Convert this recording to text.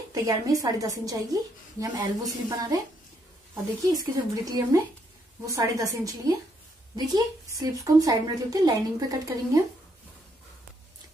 तैयार में 10.5 इंच आएगी। ये हम एल्बो स्लीव बना रहे हैं और देखिए इसकी जो विड्थ ली हमने वो 10.5 इंच ली है। देखिए स्लीव्स को हम साइड में रख लेते हैं, लाइनिंग पे कट करेंगे हम।